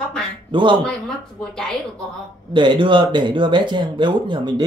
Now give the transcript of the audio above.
Đúng không? Để đưa bé Trang, bé Út nhà mình đi.